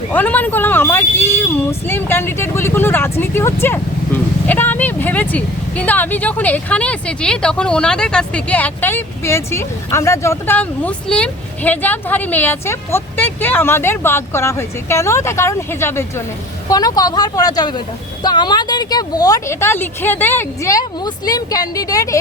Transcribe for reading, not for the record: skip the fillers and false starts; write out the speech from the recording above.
অনুমান করলাম আমার কি মুসলিম ক্যান্ডিডেট বলে কোনো রাজনীতি হচ্ছে, এটা আমি ভেবেছি। কিন্তু আমি যখন এখানে এসেছি তখন ওনাদের কাছ থেকে একটাই পেয়েছি, আমরা যতটা মুসলিম হেজাবধারী মেয়ে আছে প্রত্যেককে আমাদের বাদ করা হয়েছে। কেন? তার কারণ হেজাবের জন্য কোনো কভার পরা যাবে না। তো আমাদেরকে বোর্ড এটা লিখে দেখ যে মুসলিম ক্যান্ডিডেট।